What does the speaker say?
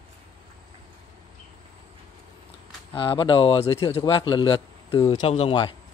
Bắt đầu giới thiệu cho các bác lần lượt từ trong ra ngoài.